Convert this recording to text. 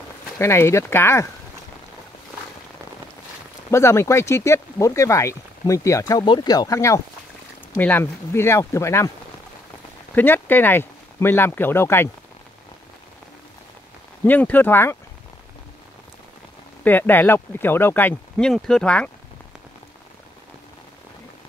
Cái này đất cá. Bây giờ mình quay chi tiết bốn cái vải mình tỉa theo bốn kiểu khác nhau. Mình làm video từ mọi năm. Thứ nhất, cây này mình làm kiểu đầu cành nhưng thưa thoáng. Để lộc kiểu đầu cành nhưng thưa thoáng.